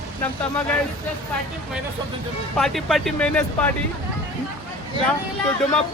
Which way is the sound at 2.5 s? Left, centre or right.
Centre.